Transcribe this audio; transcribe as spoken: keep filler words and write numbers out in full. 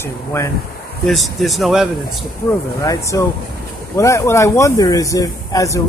When there's there's no evidence to prove it, right? So what I what I wonder is if as a